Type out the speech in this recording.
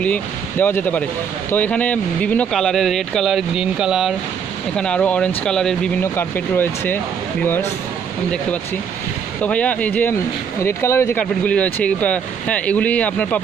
দেওয়া যেতে পারে। তো এখানে বিভিন্ন কালারের red colour, green colour, এখানে আরও অরেঞ্জ কালারের বিভিন্ন কার্পেট রয়েছে ভিউয়ার্স, আমি দেখতে পাচ্ছি। তো ভাইয়া, এই যে রেড কালারের যে কার্পেটগুলি রয়েছে, হ্যাঁ, এগুলি আপনার।